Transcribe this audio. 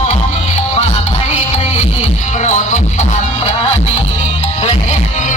ฝากไมตรีโปรดสงสารปราณีและเห็น